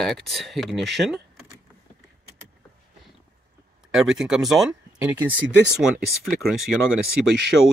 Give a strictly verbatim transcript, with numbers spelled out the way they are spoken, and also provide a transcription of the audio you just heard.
Ignition. Everything comes on, and you can see this one is flickering, so you're not gonna see, but it shows.